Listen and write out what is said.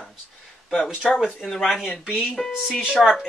But we start with, in the right hand, B, C sharp,